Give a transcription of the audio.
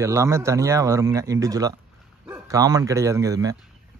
எல்லாமே தனியாக வருங்க, இண்டிவிஜுவலாக, காமன் கிடையாதுங்க எதுவுமே.